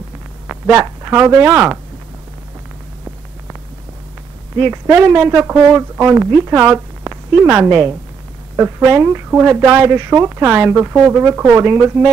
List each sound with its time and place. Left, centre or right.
0.5 s speech: right
4.6 s a woman's voice: right